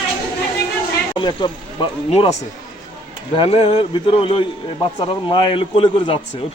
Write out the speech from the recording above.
আমি একটা মোড় আছে, ভ্যানের ভিতরে হলো ওই বাচ্চাটার মা এলো কোলে করে যাচ্ছে। ওই।